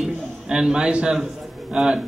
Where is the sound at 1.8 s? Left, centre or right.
Centre.